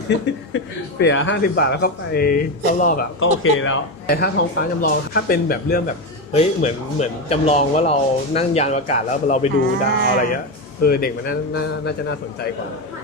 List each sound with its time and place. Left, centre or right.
0.1 s speech: left
3.2 s speech: left